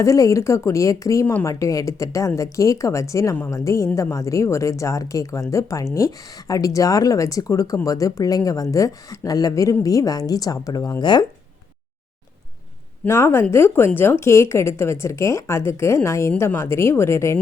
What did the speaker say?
அதில் இருக்கக்கூடிய க்ரீமை மட்டும் எடுத்துட்டு அந்த கேக்கை வச்சு நம்ம வந்து இந்த மாதிரி ஒரு ஜார் கேக் வந்து பண்ணி அப்படி ஜாரில் வச்சு கொடுக்கும்போது பிள்ளைங்க வந்து நல்லா விரும்பி வாங்கி சாப்பிடுவாங்க. நான் வந்து கொஞ்சம் கேக் எடுத்து வச்சுருக்கேன். அதுக்கு நான் இந்த மாதிரி ஒரு